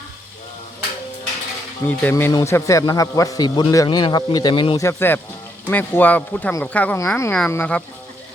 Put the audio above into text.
มีแต่เมนูแซ่บๆนะครับ วัดศรีบุญเรืองนี่นะครับ มีแต่เมนูแซ่บๆแม่ครัวผู้ทำกับข้าวก็งามๆนะครับ